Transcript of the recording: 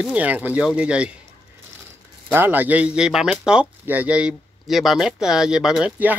9.000 mình vô như vậy. Đó là dây 3 mét tốt và dây 3 mét, dây 3 mét giá.